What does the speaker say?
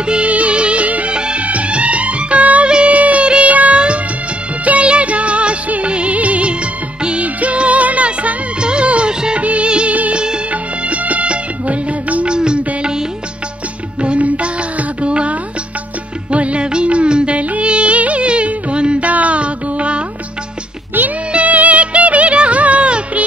ಕಾವೇರಿಯ ಜಲರಾಶಿ ಈ ಜೋಣ ಸಂತೋಷದಿ, ಒಲವಿಂದಲೇ ಒಂದಾಗುವ, ಒಲವಿಂದಲೇ ಒಂದಾಗುವ, ಇನ್ನೇಕೆ ವಿರಹ.